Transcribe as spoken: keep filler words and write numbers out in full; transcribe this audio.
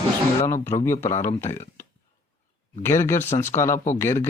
પોષ મેળાનો ભવ્ય પ્રારંભ થયો હતો. ઘેર ઘેર સંસ્કાર આપો, ઘેર ઘેર.